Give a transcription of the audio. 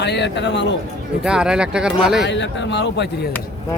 2.5 লাখ টাকার মালও। এটা 2.5 লাখ টাকার মালে। 2.5 লাখ টাকার মালও 35,000।